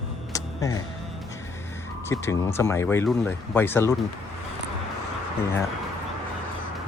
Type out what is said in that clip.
แม่ คิดถึงสมัยวัยรุ่นเลย วัยสรุ่น นี่ฮะ